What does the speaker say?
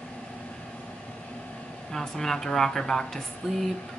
Also, I'm gonna have to rock her back to sleep.